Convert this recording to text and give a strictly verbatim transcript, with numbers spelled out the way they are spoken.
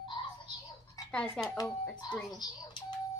Guys, guys, oh, it's three.